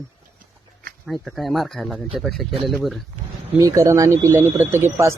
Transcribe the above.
नाही तर काय मार खायला लागेल, त्यापेक्षा केलेलं बरं. मी, करण आणि पिल्ल्यानी प्रत्येकी पाच.